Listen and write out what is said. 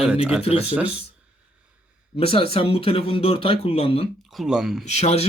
Haline getirirseniz. Mesela sen bu telefonu 4 ay kullandın. Kullandım. Şarjı